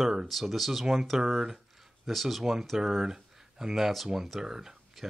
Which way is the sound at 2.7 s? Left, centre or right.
Centre.